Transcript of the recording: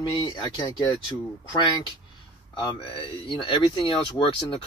Me. I can't get it to crank. You know, everything else works in the